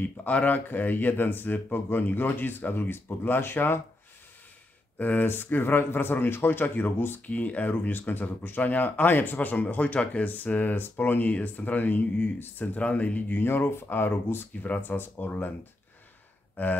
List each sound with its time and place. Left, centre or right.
0.0 s speech: left
4.9 s speech: left
7.2 s speech: left
12.7 s speech: left
13.4 s speech: left
14.6 s speech: left
16.6 s speech: left